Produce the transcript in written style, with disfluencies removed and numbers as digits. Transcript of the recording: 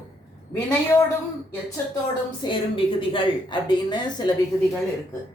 வினையோடும் எச்சத்தோடும் சேரும் விகுதிகள் அப்படின்னு சில விகுதிகள் இருக்கு.